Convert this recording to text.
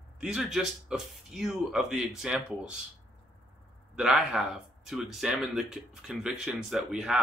These are just a few of the examples that I have to examine the convictions that we have.